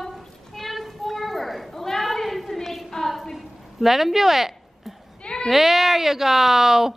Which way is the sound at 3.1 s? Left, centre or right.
Centre.